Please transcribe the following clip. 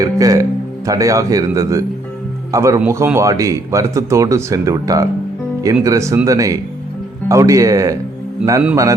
இருக்க தடையாக இருந்தது. அவர் முகம் வாடி வருத்தத்தோடு சென்று விட்டார் என்கிற சிந்தனை அவருடைய நன்மன.